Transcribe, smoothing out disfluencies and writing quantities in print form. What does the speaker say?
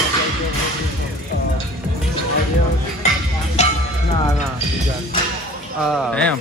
Nah, you got it. Damn.